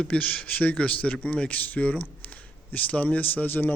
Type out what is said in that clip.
Bir şey göstermek istiyorum. İslamiyet sadece